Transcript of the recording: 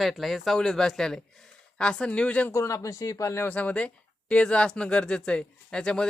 साईडला हे सावलीत बसलेलं आहे. असं नियोजन करून आपण शेळी पालन व्यवसायामध्ये तेज असणं गरजेचं आहे. याच्यामध्ये.